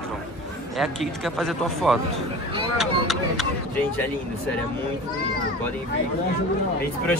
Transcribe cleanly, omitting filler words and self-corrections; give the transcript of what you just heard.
É aqui que tu quer fazer a tua foto. Gente, é lindo, sério, é muito bonito. Podem vir aqui. Esse projeto.